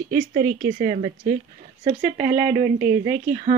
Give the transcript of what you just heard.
इस तरीके से है बच्चे। सबसे पहला एडवांटेज है कि हम।